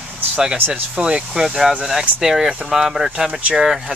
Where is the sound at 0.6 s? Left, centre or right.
Right.